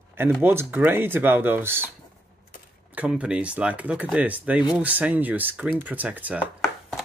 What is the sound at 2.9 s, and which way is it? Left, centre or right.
Speech, centre.